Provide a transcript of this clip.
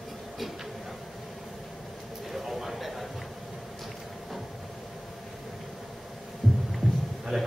เดี๋ยวเอาไม้ได้